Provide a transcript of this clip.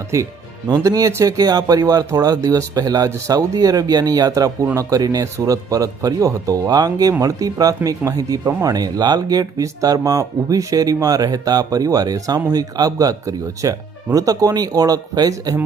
નથી. નોંધનીય છે કે આ પરિવાર થોડા દિવસ પહેલા જ સાઉદી અરેબિયાની યાત્રા પૂર્ણ કરીને સુરત પરત ફર્યો હતો. આ અંગે મળતી પ્રાથમિક માહિતી પ્રમાણે લાલગેટ વિસ્તારમાં ઊભી શેરીમાં રહેતા પરિવારે સામૂહિક આપઘાત કર્યો છે. મૃતકોની ઓળખ ફૈઝ અહેમદ.